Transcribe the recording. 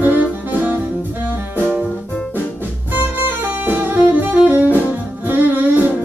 (no speech)